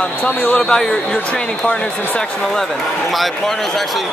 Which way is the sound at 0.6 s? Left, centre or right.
Centre.